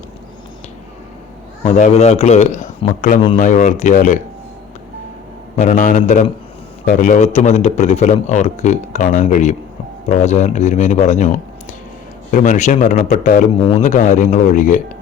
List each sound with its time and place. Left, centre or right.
1.6 s a man's voice: left
3.2 s a man's voice: left
5.5 s a man's voice: left